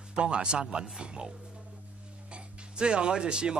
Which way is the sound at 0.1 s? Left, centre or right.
Right.